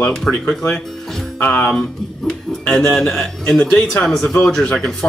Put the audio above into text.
Out pretty quickly. And then in the daytime as the villagers, I can farm.